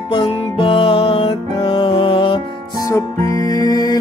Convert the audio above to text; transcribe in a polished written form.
Pang bata sa